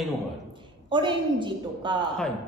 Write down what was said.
色がある？オレンジとか、はい。